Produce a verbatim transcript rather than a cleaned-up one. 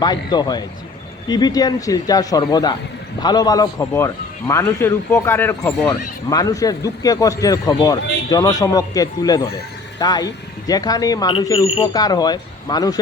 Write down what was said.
বাধ্য হয়েছি। TV ten Silchar সর্বদা ভালো ভালো খবর, মানুষের উপকারের খবর, মানুষের দুঃখে কষ্টের খবর জনসমক্ষে তুলে ধরে। তাই যেখানে মানুষের উপকার হয়, মানুষের।